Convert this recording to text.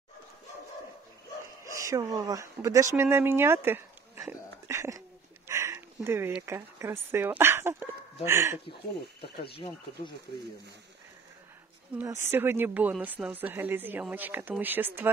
Що, Вова, будеш мене міняти? Диви, яка красива. Навіть в такий холод, така зйомка дуже приємна. У нас сьогодні бонусна взагалі зйомочка, тому що з